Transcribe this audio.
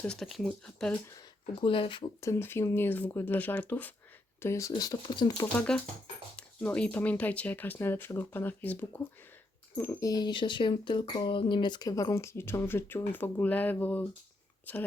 To jest taki mój apel. W ogóle ten film nie jest w ogóle dla żartów. To jest 100% powaga. No i pamiętajcie, jaka jest najlepsza grupa na Facebooku. I że się tylko niemieckie warunki liczą w życiu i w ogóle, bo wcale.